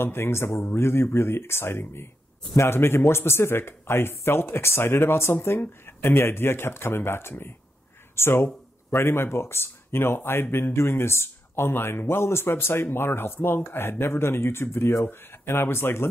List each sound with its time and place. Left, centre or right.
0.0 s speech: left